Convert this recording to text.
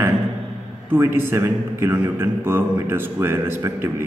And 287 kilonewton per meter square respectively.